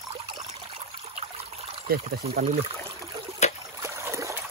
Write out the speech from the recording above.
Oke, kita simpan dulu.